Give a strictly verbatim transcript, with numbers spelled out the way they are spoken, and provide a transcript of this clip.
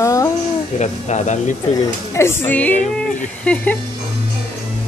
Mira, estaba tan limpio que... Sí.